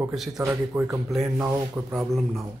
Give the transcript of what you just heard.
किसी तरह की कोई कंप्लेन ना हो, कोई प्रॉब्लम ना हो।